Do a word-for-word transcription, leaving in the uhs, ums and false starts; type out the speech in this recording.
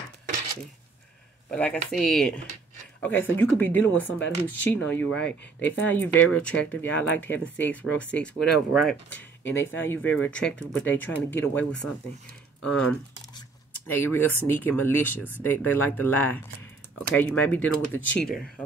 See? But like I said, okay, so you could be dealing with somebody who's cheating on you, right? They find you very attractive. Y'all like having sex, rough sex, whatever, right? And they find you very attractive, but they trying to get away with something. Um, they real sneaky and malicious. They, they like to lie. Okay, you might be dealing with a cheater.